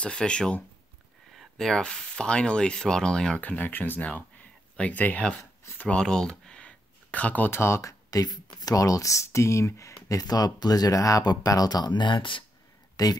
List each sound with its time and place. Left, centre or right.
0.0 s speech: centre
1.3 s speech: centre; by 5.2 s left
5.9 s a sound: centre
7.5 s speech: left
8.1 s speech: left
10.2 s speech: left
13.0 s speech: left